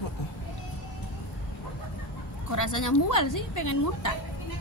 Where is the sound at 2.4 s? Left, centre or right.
Left.